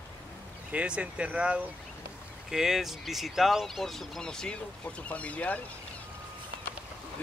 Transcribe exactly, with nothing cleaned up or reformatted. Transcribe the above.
Que es enterrado, que es visitado por sus conocidos, por sus familiares.